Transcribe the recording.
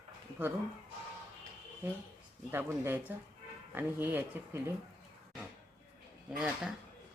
भरून हे दाबून द्यायचं आणि हे याचे फिलिंग हे आता.